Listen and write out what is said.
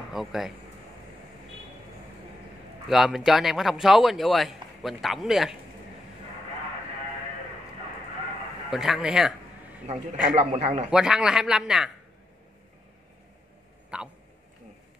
Ok. Rồi mình cho anh em có thông số anh Vũ ơi. Mình tổng đi anh. Mình thăng này ha. Thăng trước 25 mình thăng nè. Hoành thăng là 25 nè. Tổng.